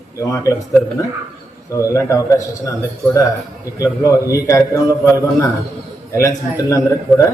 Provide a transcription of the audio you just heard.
Lima clubs తరఫున. So ఇలాంటి అవకాశం ఇచ్చిన అందరికీ కూడా, ఈ క్లబ్లో ఈ కార్యక్రమంలో పాల్గొన్న అలయన్స్ మిత్రులందరికీ కూడా.